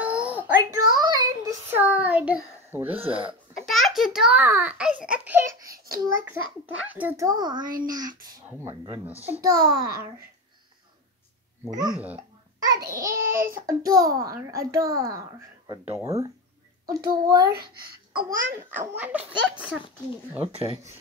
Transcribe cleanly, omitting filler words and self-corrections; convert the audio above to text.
A door in the side. What is that? That's a door. It's like that. That's a door. Not. Oh my goodness. A door. What is that? That is a door. A door. A door? A door. I want to fix something. Okay.